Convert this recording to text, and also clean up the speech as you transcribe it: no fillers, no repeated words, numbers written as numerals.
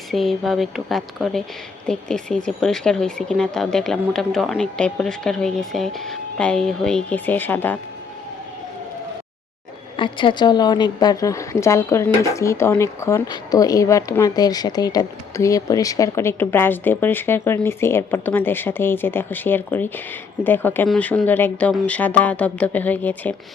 এইভাবে একটু কাত করে দেখতেছি যে পরিষ্কার হয়েছে কিনা, তাও দেখলাম মোটামুটি অনেকটাই পরিষ্কার হয়ে গেছে, প্রায় হয়ে গেছে সাদা। আচ্ছা চলো, অনেকবার জাল করে নিচ্ছি তো অনেকক্ষণ। তো এবার তোমাদের সাথে এটা ধুয়ে পরিষ্কার করে একটু ব্রাশ দিয়ে পরিষ্কার করে নিছি। এরপর তোমাদের সাথে এই যে দেখো শেয়ার করি, দেখো কেমন সুন্দর একদম সাদা ধবধবে হয়ে গেছে।